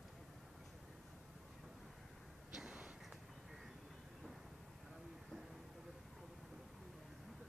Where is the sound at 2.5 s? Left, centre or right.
Centre.